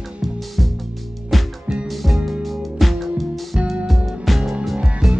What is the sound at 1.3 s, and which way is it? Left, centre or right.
Music, centre.